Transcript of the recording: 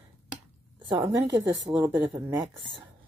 So I'm going to give this a little bit of a mix.